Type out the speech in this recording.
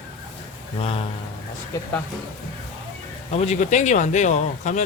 와, 맛있겠다. 아버지 이거 땡기면 안 돼요. 카메라.